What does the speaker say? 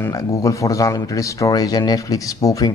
Google Photos unlimited storage, and Netflix spoofing.